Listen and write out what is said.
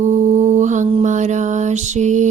Hang Marashi.